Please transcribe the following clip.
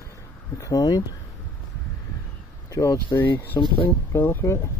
A coin. George the something, by the look of it.